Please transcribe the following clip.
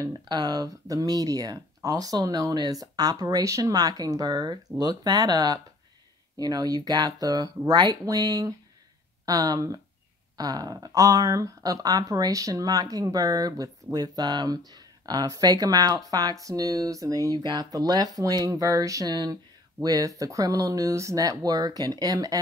Of the media, also known as Operation Mockingbird. Look that up. You know, you've got the right wing arm of Operation Mockingbird with Fake 'em Out, Fox News, and then you've got the left wing version with the Criminal News Network and